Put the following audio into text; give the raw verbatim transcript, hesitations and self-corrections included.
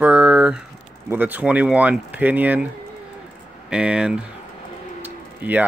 With a twenty-one pinion, and yeah.